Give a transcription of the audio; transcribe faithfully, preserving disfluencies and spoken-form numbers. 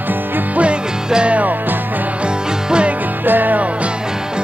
You bring it down. You bring it down.